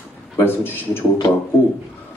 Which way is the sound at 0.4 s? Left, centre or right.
Left.